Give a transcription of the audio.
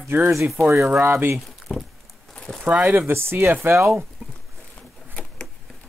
Jersey for you, Robbie. The pride of the CFL.